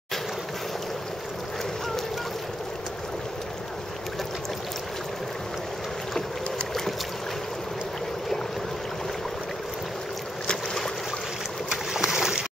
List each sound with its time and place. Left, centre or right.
10.4 s boat: left
11.7 s boat: centre